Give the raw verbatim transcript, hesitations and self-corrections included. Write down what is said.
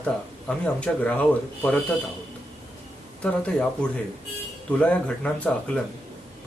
आता आम्ही आमच्या ग्रहावर परतत आहोत. तर आता यापुढे तुला या घटनांचं आकलन.